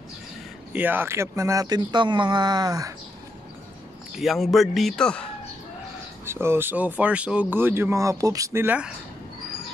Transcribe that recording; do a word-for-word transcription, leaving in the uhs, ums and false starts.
Iaakyat na natin tong mga young bird dito. So, so far so good yung mga poops nila.